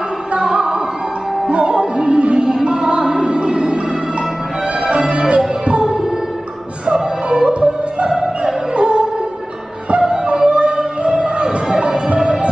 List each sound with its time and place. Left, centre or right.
0.4 s music: right
2.4 s music: right
3.0 s speech: right
4.8 s music: right
7.2 s music: right
10.3 s music: right
11.2 s a sound: right